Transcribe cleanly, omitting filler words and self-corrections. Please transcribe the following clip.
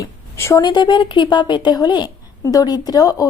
শনিদেবের কৃপা পেতে হলে দরিদ্র ও